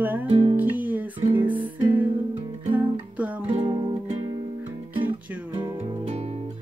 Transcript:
Que esqueceu tanto amor que jurou.